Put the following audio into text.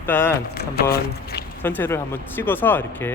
일단 한번 전체를 한번 찍어서 이렇게.